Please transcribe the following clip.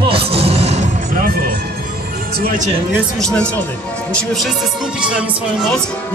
Moc. Brawo. Słuchajcie, jest już zmęczony. Musimy wszyscy skupić na nim swoją moc.